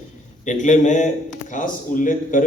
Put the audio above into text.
એટલે મેં ખાસ ઉલ્લેખ કર્યો.